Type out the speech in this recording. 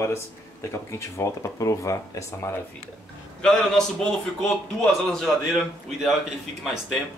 Horas. Daqui a pouco a gente volta para provar essa maravilha. Galera, nosso bolo ficou 2 horas na geladeira. O ideal é que ele fique mais tempo.